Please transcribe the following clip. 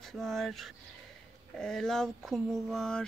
var, lav kumu var.